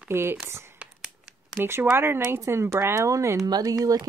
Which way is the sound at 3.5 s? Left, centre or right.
Right.